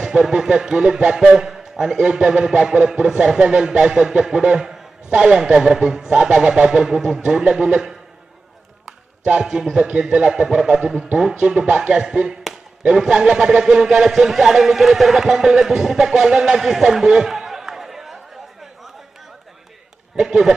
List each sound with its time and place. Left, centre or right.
0.0 s speech: centre
9.2 s speech: centre
12.5 s a sound: centre
13.0 s speech: centre
20.1 s speech: centre